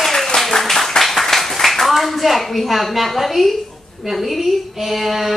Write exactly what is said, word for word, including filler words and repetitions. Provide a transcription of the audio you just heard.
On deck, we have Matt Levy, Matt Levy, and.